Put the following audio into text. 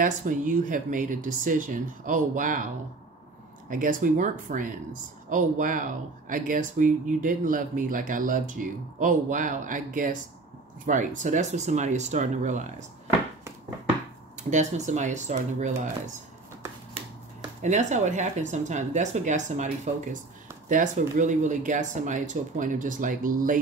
That's when you have made a decision. Oh, wow. I guess we weren't friends. Oh, wow. I guess you didn't love me like I loved you. Oh, wow. I guess. Right. So that's what somebody is starting to realize. That's when somebody is starting to realize. And that's how it happens sometimes. That's what got somebody focused. That's what really, really got somebody to a point of just like